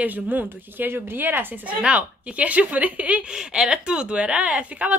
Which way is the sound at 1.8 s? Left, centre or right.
Right.